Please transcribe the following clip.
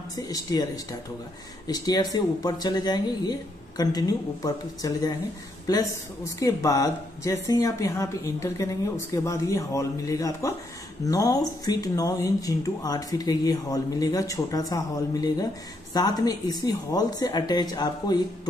से stair start होगा। Stair से ऊपर चले जाएंगे, ये कंटिन्यू ऊपर चले जाएंगे। प्लस उसके बाद जैसे ही आप यहाँ पे इंटर करेंगे उसके बाद ये हॉल मिलेगा आपको 9 feet 9 inch into 8 feet का ये हॉल मिलेगा, छोटा सा हॉल मिलेगा। साथ में इसी हॉल से अटैच आपको एक।